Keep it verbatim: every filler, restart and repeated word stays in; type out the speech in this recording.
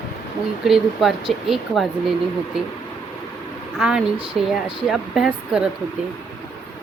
मग इकडे दुपारचे एक वाजलेले होते आणि श्रेया अशी अभ्यास करत होते.